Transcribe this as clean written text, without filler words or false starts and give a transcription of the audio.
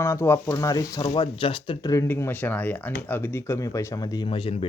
वापरणारी सर्वात जास्त ट्रेंडिंग मशीन आहे आणि अगदी कमी पैशामध्ये ही मशीन भेटते.